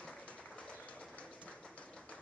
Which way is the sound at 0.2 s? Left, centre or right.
Left.